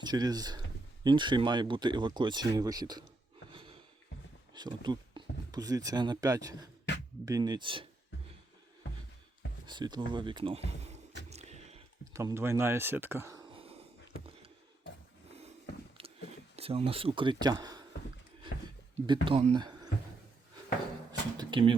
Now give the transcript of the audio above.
Через інший має бути евакуаційний вихід. Все, тут позиція на 5 бійниць. Світлове вікно. Там двойна сітка. Це у нас укриття бетонне. З такими.